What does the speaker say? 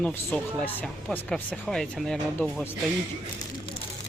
Воно всохлося. Паска всихається, мабуть, довго стоїть.